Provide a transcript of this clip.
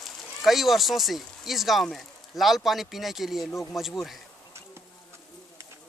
कई वर्षों से इस गांव में लाल पानी पीने के लिए लोग मजबूर हैं।